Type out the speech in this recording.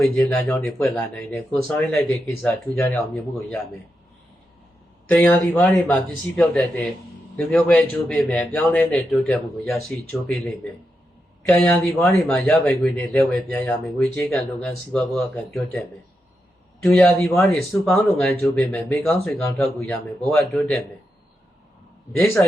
ဝင်ခြင်းလမ်းကြောင်းတွေပွင့်လာနိုင်တယ်။ကိုဆောင်ရွက်လိုက်တဲ့ကိစ္စထူးခြားတဲ့အောင်မြင်မှုကိုရမယ်။တရားဒီဘာတွေမှာပစ္စည်းပြောက်တတ်တဲ့လူမျိုးပဲအကျိုးပေးမယ်။ပြောင်းလဲတဲ့တိုးတက်မှုကိုရရှိအကျိုးပေးလိမ့်မယ်။ကံရာဒီဘာတွေမှာရပိုင်ခွင့်တွေလက်ဝယ်ပြန်ရမယ်။ငွေကြေးကံလုပ်ငန်းစီးပွားဘဝကံတိုးတက်မယ်။တူရာဒီဘာတွေစုပေါင်းလုပ်ငန်းအကျိုးပေးမယ်။မိကောင်းဆွေကောင်းထောက်ကူရမယ်။ဘဝတိုးတက်မယ်။ဗိစာ